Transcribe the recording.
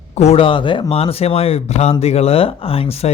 കൂടാതെ മാനസികമായ വിഭ്രാന്തികൾ,